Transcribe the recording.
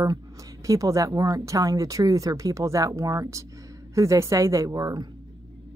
People that weren't telling the truth or people that weren't who they say they were.